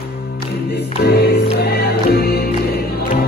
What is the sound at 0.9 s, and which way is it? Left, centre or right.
Music, left.